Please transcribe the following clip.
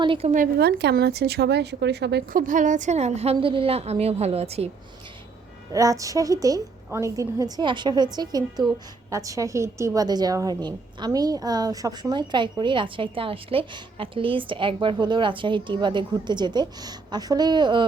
আলাইকুম এভরিওয়ান, কেমন আছেন সবাই? আশা করি সবাই খুব ভালো আছেন। আলহামদুলিল্লাহ, আমিও ভালো আছি। রাজশাহীতে অনেক দিন হয়েছে আসা হয়েছে, কিন্তু রাজশাহী টি বাদে যাওয়া হয়নি। আমি সবসময় ট্রাই করি রাজশাহীতে আসলে অ্যাটলিস্ট একবার হলেও রাজশাহী টি বাদে ঘুরতে যেতে। আসলে।